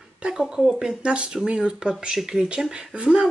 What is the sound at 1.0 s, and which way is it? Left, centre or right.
Speech, right.